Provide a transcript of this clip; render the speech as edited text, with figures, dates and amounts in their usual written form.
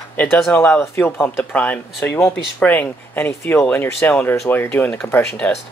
It doesn't allow the fuel pump to prime, so you won't be spraying any fuel in your cylinders while you're doing the compression test.